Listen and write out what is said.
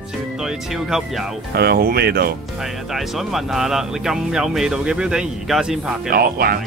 絕對超級有。係咪好味道？係啊，但係想問下啦，你咁有味道嘅 building 而家先拍嘅？我還。